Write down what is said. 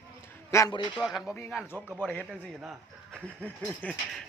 งานบ่ดีตัว คันบ่มีงานศพก็บ่ได้เฮ็ดจังซี่นะ